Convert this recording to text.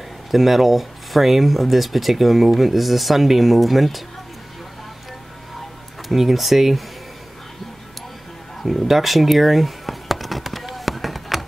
The metal frame of this particular movement. This is a sunbeam movement. And you can see reduction gearing.